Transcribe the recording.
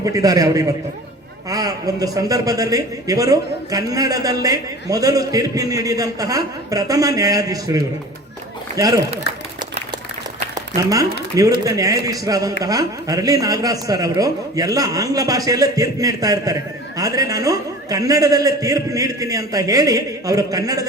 ಬಿಟ್ಟಿದ್ದಾರೆ ಅವರು ಇವತ್ತು. ಆ ಒಂದು ಸಂದರ್ಭದಲ್ಲಿ ಇವರು ಕನ್ನಡದಲ್ಲೇ ಮೊದಲು ತೀರ್ಪು ನೀಡಿದಂತಹ ಪ್ರಥಮ ನ್ಯಾಯಾಧೀಶರು ಇವರು. ಯಾರು? ನಮ್ಮ ನಿವೃತ್ತ ನ್ಯಾಯಾಧೀಶರಾದಂತಹ ಅರಳಿ ನಾಗರಾಜ್ ಸರ್ ಅವರು. ಎಲ್ಲ ಆಂಗ್ಲ ಭಾಷೆಯಲ್ಲೇ ತೀರ್ಪು ನೀಡ್ತಾ ಇರ್ತಾರೆ. ಆದ್ರೆ ನಾನು ಕನ್ನಡದಲ್ಲೇ ತೀರ್ಪು ನೀಡ್ತೀನಿ ಅಂತ ಹೇಳಿ ಅವರು ಕನ್ನಡದ.